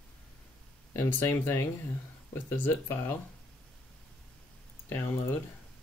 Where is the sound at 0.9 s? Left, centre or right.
Left.